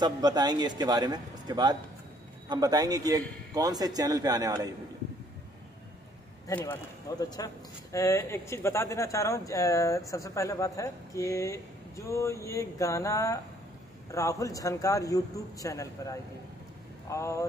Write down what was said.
सब बताएंगे इसके बारे में। उसके बाद हम बताएंगे कि ये कौन से चैनल पे आने वाला है ये वीडियो। धन्यवाद, बहुत अच्छा। एक चीज़ बता देना चाह रहा हूँ, सबसे पहले बात है कि जो ये गाना राहुल झनकार यूट्यूब चैनल पर आएगी और।